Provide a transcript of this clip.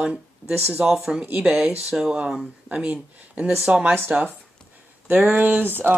This is all from eBay, so, I mean, and this is all my stuff. There is,